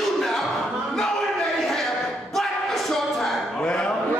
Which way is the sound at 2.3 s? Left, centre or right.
Centre.